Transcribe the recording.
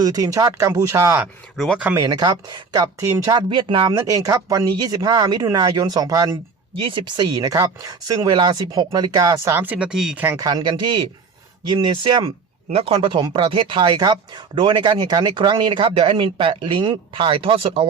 คือทีมชาติกัมพูชา หรือว่าเขมรนะครับ กับทีมชาติเวียดนามนั่นเองครับ วันนี้ 25 มิถุนายน 2024 นะครับ ซึ่งเวลา 16นาฬิกา30 นาทีแข่งขันกันที่ ยิมเนเซียมนครปฐมประเทศไทยครับ โดยในการแข่งขันในครั้งนี้นะครับ เดี๋ยวแอดมินแปะลิงก์ถ่ายทอดสดเอา